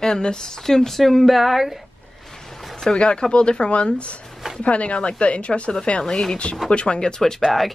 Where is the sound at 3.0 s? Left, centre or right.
Left.